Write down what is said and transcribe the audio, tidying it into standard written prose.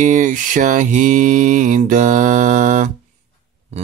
شهيدا.